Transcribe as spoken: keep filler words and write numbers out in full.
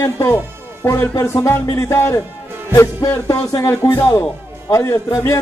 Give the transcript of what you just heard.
Por el personal militar, expertos en el cuidado, adiestramiento.